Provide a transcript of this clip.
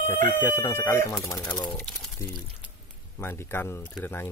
Jadi dia senang sekali teman-teman kalau dimandikan, direnangin.